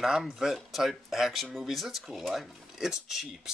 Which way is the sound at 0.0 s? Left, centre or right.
Centre.